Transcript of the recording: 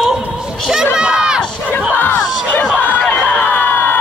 슈퍼! 슈퍼! 슈퍼!